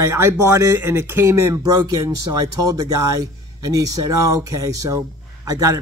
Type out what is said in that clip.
I bought it and it came in broken, so I told the guy and he said, oh, okay, so I got it.